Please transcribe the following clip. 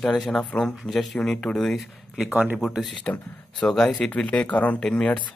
Installation of ROM, just you need to do is click on reboot to system. So guys, it will take around 10 minutes.